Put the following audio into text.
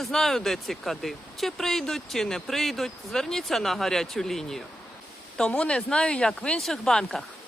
Знаю, де ці кади. Чи прийдуть, чи не прийдуть, зверніться на гарячу лінію. Тому не знаю, як в інших банках.